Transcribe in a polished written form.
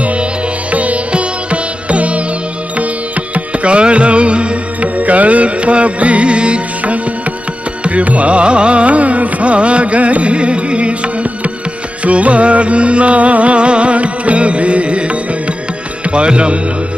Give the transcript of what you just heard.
कलौ कल्पवृक्षं कृपासागरेशं सुवर्णाख्यवेशं परं।